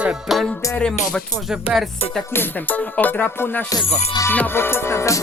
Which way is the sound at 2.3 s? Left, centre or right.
Left.